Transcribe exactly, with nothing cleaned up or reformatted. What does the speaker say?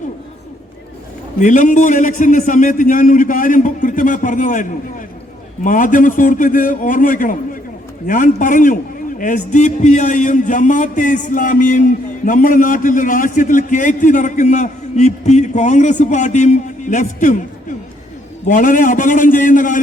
നിലമ്പൂർ ഇലക്ഷന്റെ സമയത്ത് ഞാൻ ഒരു കാര്യം കൃത്യമായി പറഞ്ഞതായിരുന്നു. മാധ്യമ സുഹൃത്ത് ഇത് ഓർമ്മ വയ്ക്കണം. ഞാൻ പറഞ്ഞു, S D P ഐയും ജമാഅത്തെ ഇസ്ലാമിയും നമ്മുടെ നാട്ടിൽ രാഷ്ട്രീയത്തിൽ കയറ്റി നടക്കുന്ന ഈ പി- കോൺഗ്രസ് പാർട്ടിയും ലെഫ്റ്റും വളരെ അപകടം ചെയ്യുന്ന കാര്യം.